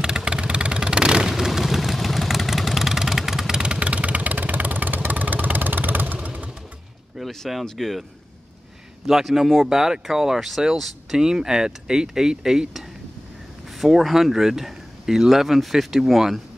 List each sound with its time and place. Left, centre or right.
0.0 s vehicle: centre
7.2 s a sound: centre
7.6 s speech: centre
9.0 s speech: centre